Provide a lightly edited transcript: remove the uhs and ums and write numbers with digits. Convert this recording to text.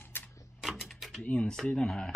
Det är insidan här.